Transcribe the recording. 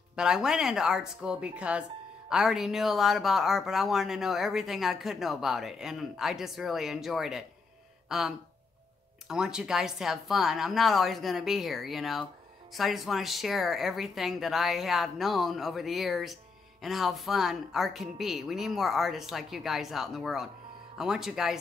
But I went into art school because I already knew a lot about art, but I wanted to know everything I could know about it, and I just really enjoyed it. I want you guys to have fun. I'm not always going to be here, you know. So I just want to share everything that I have known over the years and how fun art can be. We need more artists like you guys out in the world. I want you guys